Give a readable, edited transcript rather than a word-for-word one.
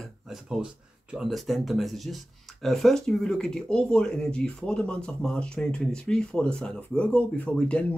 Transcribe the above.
I suppose, to understand the messages. First, we will look at the overall energy for the month of March 2023 for the sign of Virgo, before we then